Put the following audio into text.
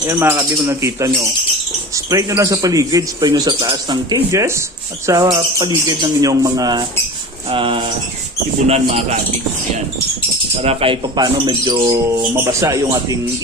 Ayan mga kabi, kung nakita nyo, spray nyo lang sa paligid, spray nyo sa taas ng cages at sa paligid ng inyong mga ibunan mga kabi. Ayan. Para kahit paano medyo mabasa yung ating